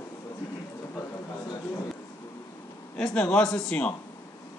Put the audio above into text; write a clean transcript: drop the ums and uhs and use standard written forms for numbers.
Esse negócio assim, ó.